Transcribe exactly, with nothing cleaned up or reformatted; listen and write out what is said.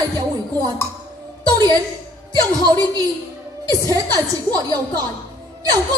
调为官，当然忠厚仁义，一切代志我了解。要阁。